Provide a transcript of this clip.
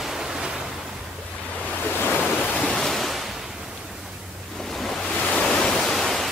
(no speech)